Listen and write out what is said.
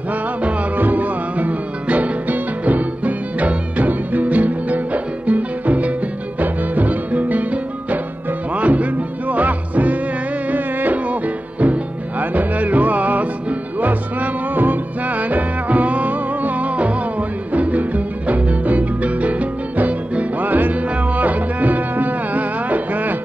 مروة. ما كنت أحسب أن الوصل ممتنع، وأن وحدك.